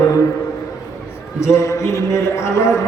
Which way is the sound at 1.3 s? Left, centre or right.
Left.